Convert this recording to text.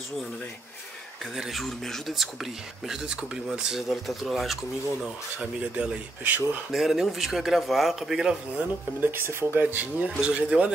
Zoando, velho. Galera, juro, me ajuda a descobrir. Me ajuda a descobrir, mano, se a Isadora tá trollagem comigo ou não. Essa amiga dela aí, fechou? Não era nem um vídeo que eu ia gravar, eu acabei gravando. A menina quis ser folgadinha, mas eu já dei uma.